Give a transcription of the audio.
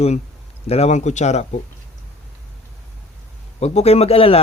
2 kutsara po. Huwag po kayong mag-alala.